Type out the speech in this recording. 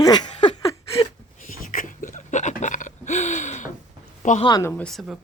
Погано ми себе.